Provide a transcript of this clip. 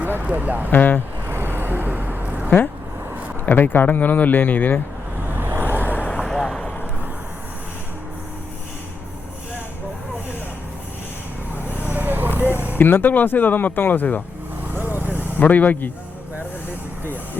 ഏ ഏ എടാ, ഈ കട ഇങ്ങനൊന്നും ഇല്ലേ ഇനി ഇതിന്? ഇന്നത്തെ ക്ലോസ് ചെയ്തോ അതോ മൊത്തം ക്ലോസ് ചെയ്തോ? ഇവിടെ ഒഴിവാക്കി.